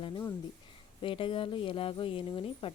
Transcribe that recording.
ఉంది. వేటగాళ్ళు ఎలాగో ఏనుగుని.